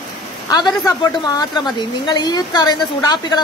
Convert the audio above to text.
അവരുടെ സപ്പോർട്ട് മാത്രം മതി. നിങ്ങൾ ഈ പറയുന്ന സുഡാപ്പികളെ.